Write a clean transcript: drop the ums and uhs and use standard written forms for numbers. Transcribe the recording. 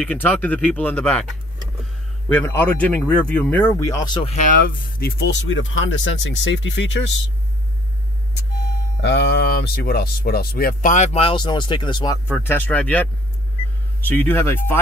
You can talk to the people in the back. We have an auto-dimming rear view mirror. We also have the full suite of Honda Sensing safety features. See what else, what else? We have 5 miles. No one's taken this one for a test drive yet. So you do have a